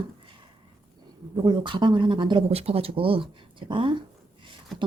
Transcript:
이걸로 가방을 하나 만들어 보고 싶어가지고 제가 어떤